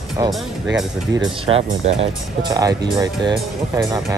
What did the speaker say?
Oh, they got this Adidas traveling bag. Put your ID right there. Okay, not bad.